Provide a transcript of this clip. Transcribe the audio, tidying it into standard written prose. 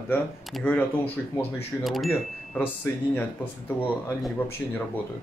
Да? Не говоря о том, что их можно еще и на руле рассоединять, после того они вообще не работают.